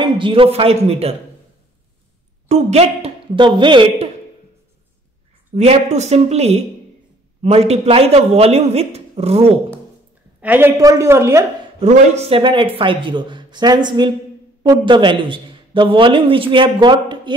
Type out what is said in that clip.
0.05 meter. To get the weight, we have to simply multiply the volume with rho. As I told you earlier, rho is 7850. Hence we'll put the values. The volume which we have got